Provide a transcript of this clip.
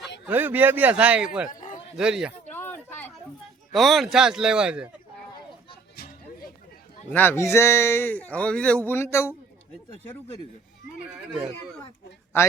જોયું, બે બે થાય પણ જોરિયા ત્રણ છાશ લેવા છે. ના વિજય, હવે વિજય ઊભું નથી થવું. તો શરૂ કર્યું છે. આ.